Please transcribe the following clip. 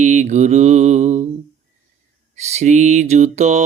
Guru Shriyut.